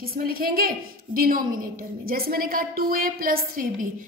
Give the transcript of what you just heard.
किसमें लिखेंगे? डिनोमिनेटर में। जैसे मैंने कहा 2a plus 3b।